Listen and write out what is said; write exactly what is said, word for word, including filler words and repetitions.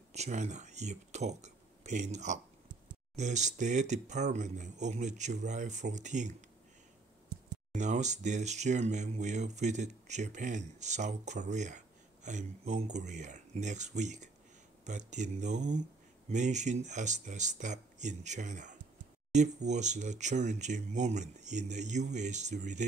China if talks pan out. The State Department on July fourteenth announced that Sherman will visit Japan, South Korea, and Mongolia next week, but did not mention a stop in China. It was a challenging moment in the U S.